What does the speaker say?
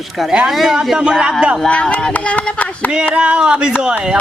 মেয়েরাও অবিজয়।